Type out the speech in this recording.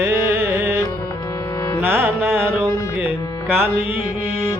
নানা রঙের কালি।